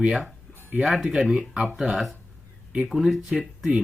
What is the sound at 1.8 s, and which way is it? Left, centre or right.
Speech, centre.